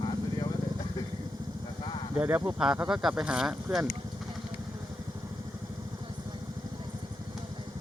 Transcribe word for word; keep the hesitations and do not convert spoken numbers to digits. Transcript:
เดี๋ยวเดี๋ยวภูผาเขาก็กลับไปหาเพื่อน